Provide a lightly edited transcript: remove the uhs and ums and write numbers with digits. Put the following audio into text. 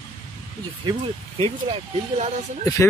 ফেভিকল আছে না?